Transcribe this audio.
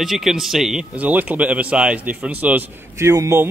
As you can see, there's a little bit of a size difference. Those few months.